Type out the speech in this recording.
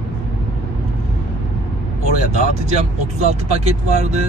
Oraya dağıtacağım. 36 paket vardı.